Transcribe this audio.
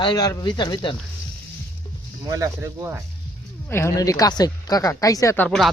আর ভিতর ভিতর ময়লা আছে রে গোয়ায়। এখন এটি কাছে কাকা কাইছে, তারপর।